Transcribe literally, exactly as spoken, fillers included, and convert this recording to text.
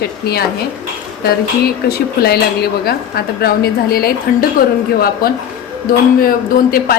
चटणी आहे. तर ही कशी फुलायला लागली बघा. आता ब्राउनी झालेलं आहे, थंड करून घेऊ आपण. दोन दोन ते पाच.